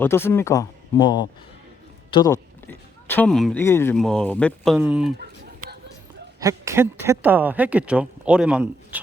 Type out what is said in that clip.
어떻습니까? 뭐 저도 처음 옵니다. 이게 뭐 몇 번 했다 했겠죠. 올해만.